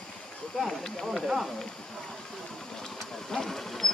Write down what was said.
Bukan.